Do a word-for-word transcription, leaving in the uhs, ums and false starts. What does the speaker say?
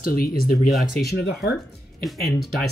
Is the relaxation of the heart, and end diastole.